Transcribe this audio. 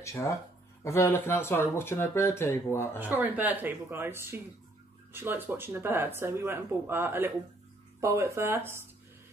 Picture of her looking outside, watching her bird table out there. She got her own bird table, guys. She likes watching the birds, so we went and bought her a little bowl at first.